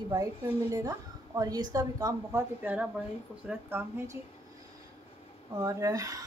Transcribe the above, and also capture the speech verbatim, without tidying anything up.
White में मिलेगा और ये इसका भी काम बहुत ही प्यारा, बड़ा ही खूबसूरत काम है जी। और।